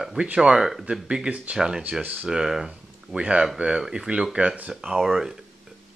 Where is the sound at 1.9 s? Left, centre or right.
Centre.